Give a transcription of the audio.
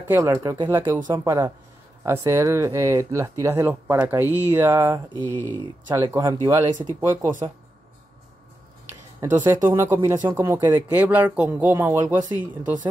Kevlar, creo que es la que usan para hacer las tiras de los paracaídas y chalecos antibalas, ese tipo de cosas. Entonces esto es una combinación como que de Kevlar con goma o algo así. Entonces